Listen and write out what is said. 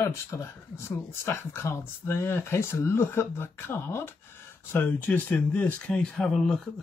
I've just got a little stack of cards there. Okay, so look at the card. So just in this case, have a look at the